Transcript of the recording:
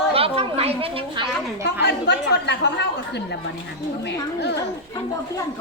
ของไปเพิ่นยังขาย ของเพิ่นเบิดสดล่ะของเฮาก็ขึ้นแล้วบ่นี่หั่นคุณแม่ เออ คันบ่เพียง